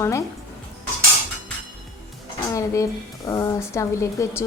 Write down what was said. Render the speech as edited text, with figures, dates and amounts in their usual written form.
അങ്ങനെ ഇത് സ്റ്റവിലേക്ക് വെച്ചു.